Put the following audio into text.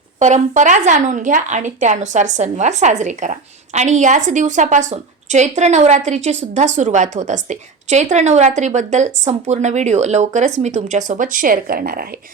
परंपरा जाणून घ्या आणि त्यानुसार सणवार साजरे करा. आणि याच दिवसापासून चैत्र नवरात्रीची सुद्धा सुरुवात होत असते. चैत्र नवरात्रीबद्दल संपूर्ण व्हिडिओ लवकरच मी तुमच्यासोबत शेअर करणार आहे.